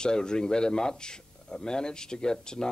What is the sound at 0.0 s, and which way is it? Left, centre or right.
A man's voice, centre.